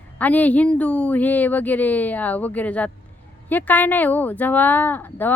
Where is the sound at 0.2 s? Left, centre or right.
Centre.